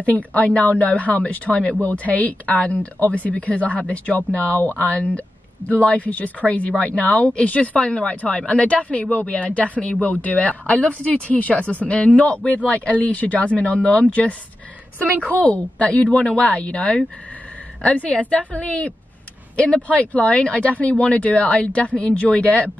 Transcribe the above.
I think I now know how much time it will take, and obviously because I have this job now and life is just crazy right now, it's just finding the right time, and there definitely will be, and I definitely will do it. I love to do t-shirts or something, and not with like Alicia Jasmine on them, just something cool that you'd want to wear, you know. So yeah, it's definitely in the pipeline. I definitely want to do it. I definitely enjoyed it.